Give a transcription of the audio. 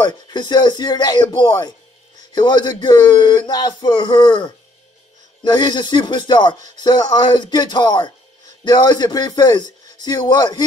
She says, see you later, boy. He was a good night for her. Now he's a superstar, sitting on his guitar. Now he's a pretty face. See what he